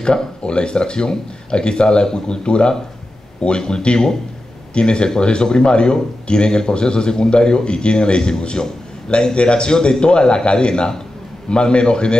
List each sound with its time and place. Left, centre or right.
0.0 s a man's voice: left